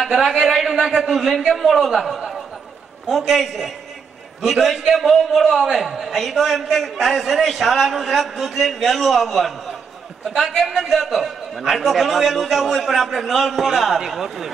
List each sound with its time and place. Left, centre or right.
0.0 s a man's voice: centre